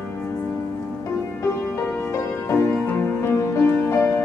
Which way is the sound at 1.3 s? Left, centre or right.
Left.